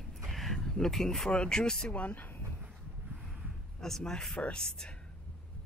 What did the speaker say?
I'm looking for a juicy one as my first.